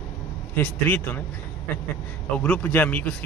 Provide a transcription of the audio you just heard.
Restrito, né? É o grupo de amigos que